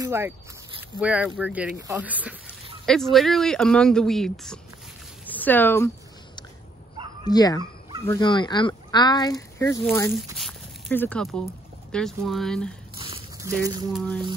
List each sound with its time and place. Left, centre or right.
0.0 s speech: centre
7.2 s speech: centre
13.0 s a sound: centre
13.9 s speech: centre